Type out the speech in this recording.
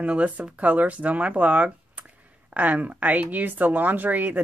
And the list of colors is on my blog. I used the